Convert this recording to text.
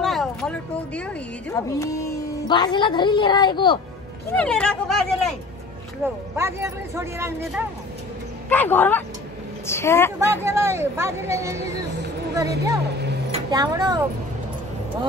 मलाई टोकिदियो हिजो। बाजेलाई धरी लिएर आएको। किन लिएर आएको बाजेलाई? ल बाजे एक्लै छोडिराख्ने त। कहाँ घरमा? बाजेलाई उ गरेको थियो त्यहाँबाट।